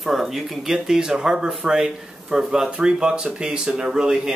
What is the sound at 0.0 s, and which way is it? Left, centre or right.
A man's voice, centre.